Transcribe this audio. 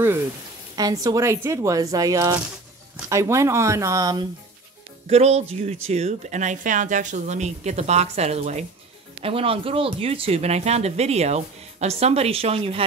Rude. And so what I did was I went on good old YouTube, and I found, actually, let me get the box out of the way. I went on good old YouTube and I found a video of somebody showing you how